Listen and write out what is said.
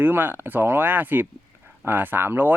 ซื้อมา250 300